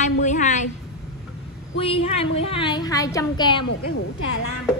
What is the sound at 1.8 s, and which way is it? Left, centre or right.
A woman's voice, left.